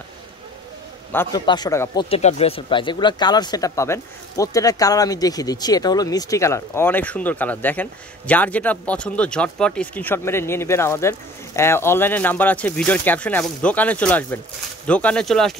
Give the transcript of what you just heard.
মাত্র 500 টাকা প্রত্যেকটা ড্রেসের প্রাইস। এগুলো colour set up পাবেন, প্রত্যেকটা কালার আমি দেখিয়ে দিচ্ছি। এটা হলো মিষ্টি কালার, অনেক সুন্দর কালার। দেখেন, যার যেটা পছন্দ ঝটপট স্ক্রিনশট মেরে নিয়ে নেবেন। আমাদের অনলাইনের নাম্বার আছে ভিডিওর ক্যাপশন, এবং দোকানে চলে আসবেন। দোকানে চলে আসলে।